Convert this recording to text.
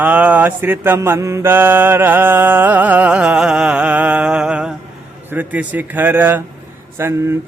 ఆశ్రిత మందార శృతి శిఖర.